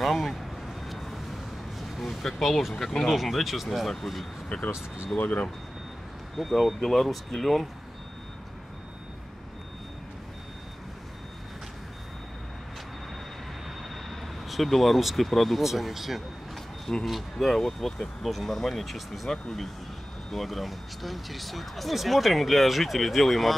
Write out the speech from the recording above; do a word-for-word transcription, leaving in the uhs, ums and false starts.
Ну, как положено, как он Да. должен, да, честный Да. знак выглядеть, как раз таки с голограммой. Ну да, вот белорусский лен. Все белорусская продукция. Вот они все. Угу. Да, вот, вот как должен нормальный честный знак выглядеть с голограммой. Что интересует вас? Мы смотрим для жителей, делаем.